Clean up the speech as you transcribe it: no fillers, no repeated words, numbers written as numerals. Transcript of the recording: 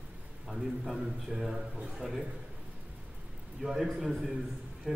and incoming Chair of SADC, Your Excellencies,